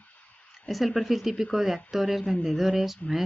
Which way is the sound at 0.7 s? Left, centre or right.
Centre.